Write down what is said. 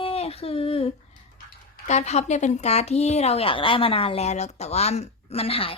คือ การ์ดพับเนี่ยเป็นการ์ดที่เราอยากได้มานานแล้วแต่ว่ามันหา